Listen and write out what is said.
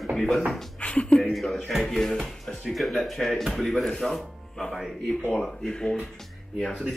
Equivalent. Then we got a chair here, a Secretlab chair equivalent as well, but by A4 lah, A4. Yeah, so this